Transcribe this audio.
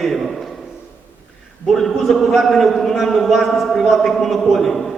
Києва. Боротьбу за повернення у комунальну власність приватних монополій.